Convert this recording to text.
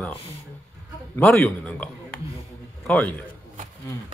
な。丸いよね、なんか。かわいいね。うん。